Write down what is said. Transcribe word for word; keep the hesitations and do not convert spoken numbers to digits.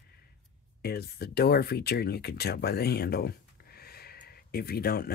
Is the door feature, and you can tell by the handle. If you don't know.